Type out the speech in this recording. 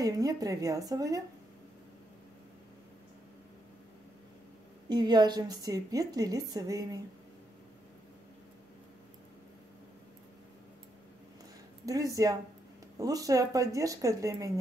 Не провязывая. И вяжем все петли лицевыми. Друзья, лучшая поддержка для меня.